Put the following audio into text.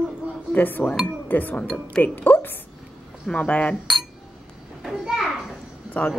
This one's a big, oops, my bad. It's all good.